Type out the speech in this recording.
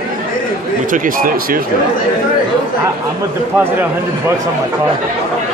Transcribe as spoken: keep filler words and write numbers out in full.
We took it seriously. I, I'm gonna deposit a hundred bucks on my card.